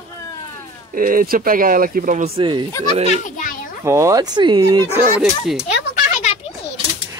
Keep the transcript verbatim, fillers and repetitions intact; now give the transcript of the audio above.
Deixa eu pegar ela aqui pra vocês. Eu vou carregar ela? Pode sim, deixa eu abrir aqui. Eu vou carregar primeiro.